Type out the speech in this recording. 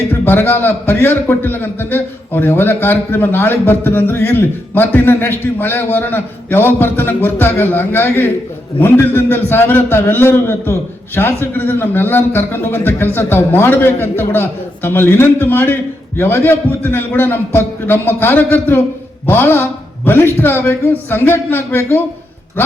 ರೈತರಿಗೆ ಬರಗಾಲ ಪರಿಹಾರ ಕೊಟ್ಟಿಲ್ಲ ಅಂತಂದ್ರೆ ಅವ್ರು ಯಾವುದೇ ಕಾರ್ಯಕ್ರಮ ನಾಳೆಗೆ ಬರ್ತಾನಂದ್ರೆ ಇರ್ಲಿ, ಮತ್ತೆ ಇನ್ನು ನೆಕ್ಸ್ಟ್ ಮಳೆ ವರಣ ಯಾವಾಗ ಬರ್ತಾನೆ ಗೊತ್ತಾಗಲ್ಲ. ಹಂಗಾಗಿ ಮುಂದಿನ ದಿನದಲ್ಲಿ ಸಾಹೇಬ್ರೆ, ತಾವೆಲ್ಲರೂ ಇವತ್ತು ಶಾಸಕರಿದ್ರೆ ನಮ್ಮೆಲ್ಲರೂ ಕರ್ಕೊಂಡು ಹೋಗುವಂತ ಕೆಲಸ ತಾವು ಮಾಡ್ಬೇಕಂತ ಕೂಡ ತಮ್ಮಲ್ಲಿ ವಿನಂತಿ ಮಾಡಿ, ಯಾವುದೇ ಬೂತಿನಲ್ಲಿ ಕೂಡ ನಮ್ಮ ಕಾರ್ಯಕರ್ತರು ಬಹಳ ಬಲಿಷ್ಠರಾಗಬೇಕು, ಸಂಘಟನೆ ಆಗ್ಬೇಕು.